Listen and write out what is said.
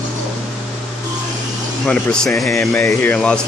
100% handmade here in Las